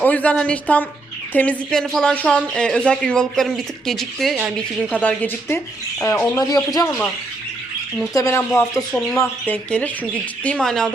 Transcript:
O yüzden hani tam temizliklerini falan şu an özellikle yuvalıklarım bir tık gecikti. Yani bir iki gün kadar gecikti. Onları yapacağım ama muhtemelen bu hafta sonuna denk gelir. Çünkü ciddi manada